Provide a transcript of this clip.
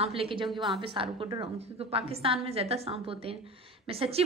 सांप लेके जाऊंगी वहाँ पे, सारों को डराऊंगी, क्योंकि पाकिस्तान में ज़्यादा सांप होते हैं। मैं सच्ची।